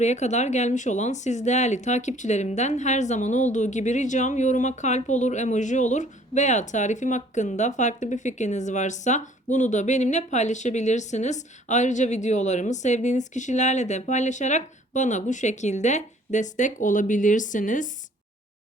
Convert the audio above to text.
Buraya kadar gelmiş olan siz değerli takipçilerimden her zaman olduğu gibi ricam yoruma kalp olur, emoji olur veya tarifim hakkında farklı bir fikriniz varsa bunu da benimle paylaşabilirsiniz. Ayrıca videolarımı sevdiğiniz kişilerle de paylaşarak bana bu şekilde destek olabilirsiniz.